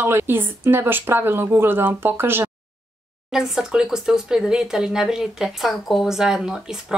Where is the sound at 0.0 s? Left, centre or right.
Right.